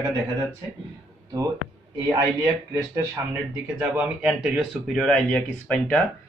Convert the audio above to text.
দেখা যাচ্ছে। তো এই আইলিয়াক ক্রেস্টের সামনের দিকে যাব আমি, anterior superior iliac স্পাইনটা।